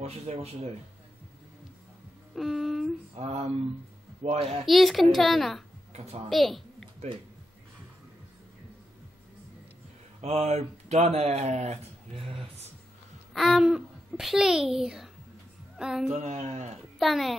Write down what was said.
What should I do? What should I do? Y X. Use Katana. Katana. B. B. I've done it. Yes. Please. Done it. Done it.